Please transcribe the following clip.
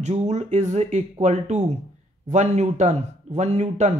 Joule is equal to 1 newton, 1 newton.